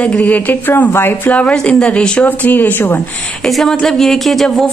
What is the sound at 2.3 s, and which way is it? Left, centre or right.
Speech, left.